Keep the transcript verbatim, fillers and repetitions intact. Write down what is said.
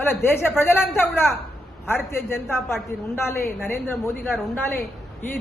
వాళ్ళ దేశ ప్రజలంతా కూడా భారతీయ జనతా పార్టీ ఉండాలి, నరేంద్ర మోదీ గారు ఉండాలి. ఈ.